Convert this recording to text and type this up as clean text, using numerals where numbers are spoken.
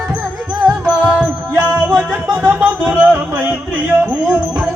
ಸರಿಗಮ. ಯಾವ ಜನ್ಮದ ಮಧುರ ಮೈತ್ರಿಯೋ.